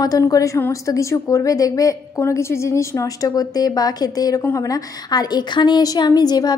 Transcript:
মতন করে সমস্ত কিছু করবে, দেখবে কোনো কিছু জিনিস নষ্ট করতে বা খেতে এরকম হবে না। আর এখানে এসে আমি যেভাবে